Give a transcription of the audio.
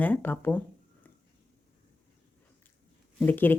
பார்ப்போம். இந்த கீரை.